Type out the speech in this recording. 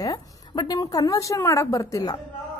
But ನಿಮ್ಗೆ conversion ಮಾಡಕ್ ಬರ್ತಿಲ್ಲ.